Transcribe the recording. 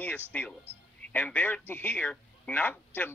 Steelers. And they're here not to